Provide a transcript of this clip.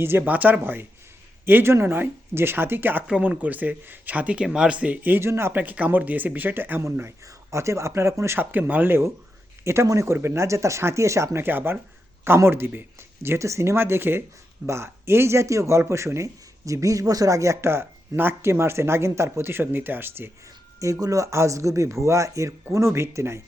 নিজে বাঁচার ভয়ে, এই জন্য নয় যে সাথীকে আক্রমণ করছে, সাথীকে মারছে, এই জন্য আপনাকে কামড় দিয়েছে, বিষয়টা এমন নয়। অতএব আপনারা কোনো সাপকে মারলেও এটা মনে করবেন না যে তার সাথী এসে আপনাকে আবার কামড় দিবে। যেহেতু সিনেমা দেখে বা এই জাতীয় গল্প শুনে যে 20 বছর আগে একটা নাগকে মারছে, নাগিন তার প্রতিশোধ নিতে আসছে, এগুলো আজগুবি ভুয়া, এর কোনো ভিত্তি নাই।